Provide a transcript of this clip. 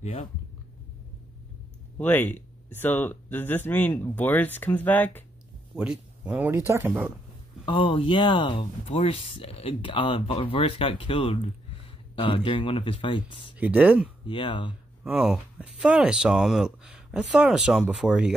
Yep. Wait, so does this mean Boris comes back? What are you talking about? Oh yeah, Boris got killed during one of his fights. He did? Yeah. Oh, I thought I saw him. I thought I saw him before he